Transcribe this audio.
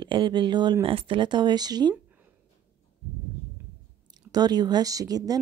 القالب اللي هو المقاس 23، طري وهش جدا.